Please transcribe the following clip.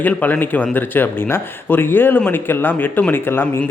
பழனிக்கு வந்துருச்சு அப்படின்னா ஒரு 7 மணிக்கெல்லாம் 8 மணிக்கெல்லாம் இங்கே.